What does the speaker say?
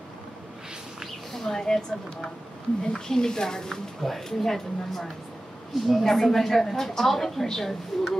I want to add something, Bob. In kindergarten, Go ahead. we had to memorize it. Everybody All the kindergarten.